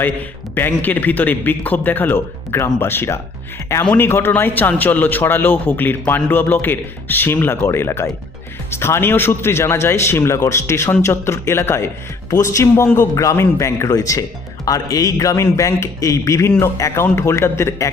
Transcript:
ব্যাংকের ভিতরে বিক্ষোভ দেখালো গ্রামবাসীরা। এমনই ঘটনায় চাঞ্চল্য ছড়ালো হুগলির পান্ডুয়া ব্লকের সিমলাগড় এলাকায়। স্থানীয় সূত্রে জানা যায়, সিমলাগড় স্টেশন চত্বর এলাকায় পশ্চিমবঙ্গ গ্রামীণ ব্যাংক রয়েছে। আর এই গ্রামীণ ব্যাংক এই বিভিন্ন অ্যাকাউন্ট হোল্ডারদের।